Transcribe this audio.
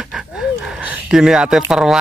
Kini ate.